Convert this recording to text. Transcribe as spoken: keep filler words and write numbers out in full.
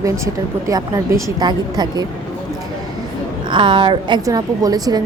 সেটার প্রতি আপনার বেশি তাগিদ থাকে। আর একজন আপু বলেছিলেন।